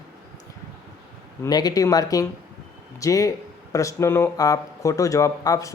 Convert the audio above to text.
Negative marking: જે પ્રશ્નનો આપ ખોટો જવાબ આપશો.